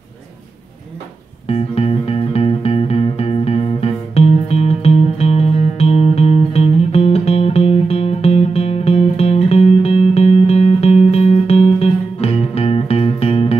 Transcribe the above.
Right? And.